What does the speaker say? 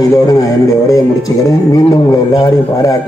இதோடு நான் என்னுடைய உரையை முடிச்சுக்கிறேன். மீண்டும் உங்களை எல்லாரையும் பாராட்டி.